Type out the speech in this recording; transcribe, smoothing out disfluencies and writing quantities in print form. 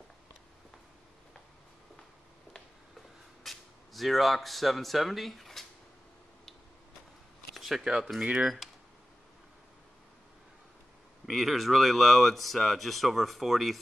Zerox 770. Let's check out the meter. Meter's really low. It's just over 40.